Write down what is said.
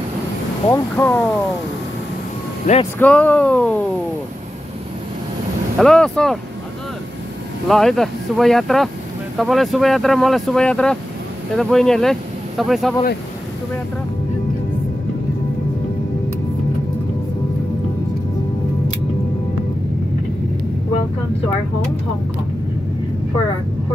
Hong Kong, let's go. Hello sir. ल है त, शुभ यात्रा तपाईँलाई, शुभ यात्रा मलाई, शुभ यात्रा यता बहिनीहरूलाई, सबैलाई शुभ यात्रा। Welcome to our home, Hong Kong. For